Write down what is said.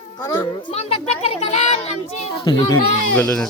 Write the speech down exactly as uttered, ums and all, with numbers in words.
Mandagdag ka rin kalan. Gulo na.